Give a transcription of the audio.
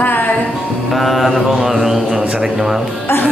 Hi. Ano pong anong sakit niyo, ma'am?